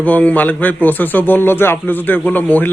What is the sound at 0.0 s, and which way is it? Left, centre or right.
A man's voice, left.